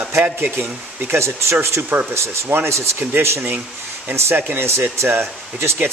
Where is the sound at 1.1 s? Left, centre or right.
Right.